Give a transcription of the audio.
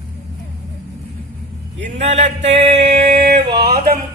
ഇന്നലത്തെ വാദം.